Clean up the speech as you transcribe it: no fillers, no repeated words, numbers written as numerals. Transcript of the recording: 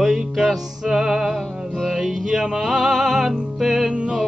Soy casada y amante no.